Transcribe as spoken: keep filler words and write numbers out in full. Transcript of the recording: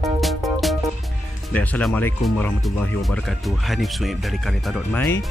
Baik, Assalamualaikum warahmatullahi wabarakatuh. Hanif Suib dari Careta dot my.